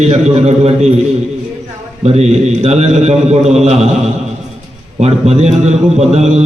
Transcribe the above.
అక్కడ ఉన్నటువంటి మరి దళారులు కమ్ముకోవడం వల్ల వాడు 1500కు 1400.